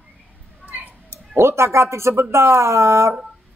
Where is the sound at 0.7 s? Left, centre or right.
Right.